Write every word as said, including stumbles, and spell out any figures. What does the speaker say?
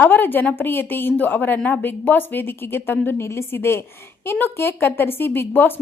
ಅವರ ಜನಪ್ರಿಯತೆ ಇಂದು ಅವರನ್ನ ಬಿಗ್ ಬಾಸ್ ವೇದಿಕೆಗೆ ತಂದು ನಿಲ್ಲಿಸಿದೆ. ಇನ್ನು ಕೇಕ್ ಕತ್ತರಿಸಿ ಬಿಗ್ ಬಾಸ್.